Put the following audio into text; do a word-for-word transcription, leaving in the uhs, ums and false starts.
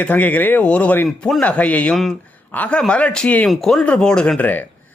தங்கைகளே, ஒருவரின் புன்னகையையும் அகமலர்ச்சியையும் கொன்று போடுகின்ற.